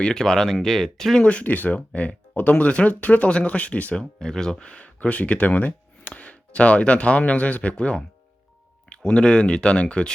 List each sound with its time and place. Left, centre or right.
0.0 s speech: centre
1.2 s speech: left
3.9 s speech: centre
4.6 s speech: left